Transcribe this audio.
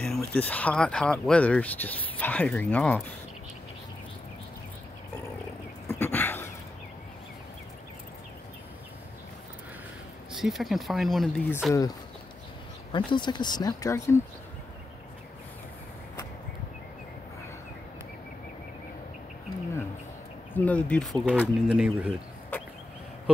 And with this hot, hot weather, it's just firing off. See if I can find one of these, aren't those like a snapdragon? I don't know. Another beautiful garden in the neighborhood.